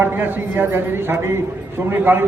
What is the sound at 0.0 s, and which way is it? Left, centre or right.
A man's voice, right.